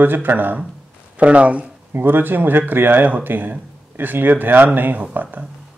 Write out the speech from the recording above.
गुरुजी प्रणाम। प्रणाम। गुरुजी, मुझे क्रियाएं होती हैं, इसलिए ध्यान नहीं हो पाता।